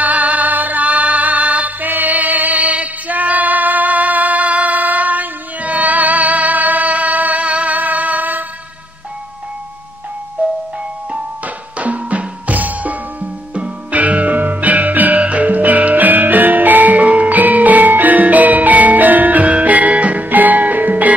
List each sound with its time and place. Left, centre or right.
0.0 s music: right
10.4 s marimba: right
11.4 s music: right
20.2 s music: right